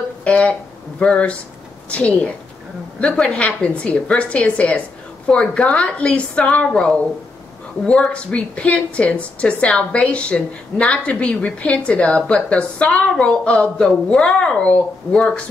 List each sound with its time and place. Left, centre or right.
0.2 s a woman's voice: centre